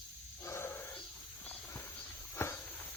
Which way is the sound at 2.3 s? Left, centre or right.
Left.